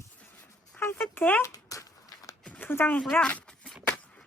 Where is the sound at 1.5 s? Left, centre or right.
Left.